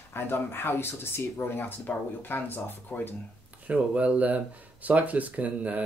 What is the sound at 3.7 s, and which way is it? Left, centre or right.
Speech, right.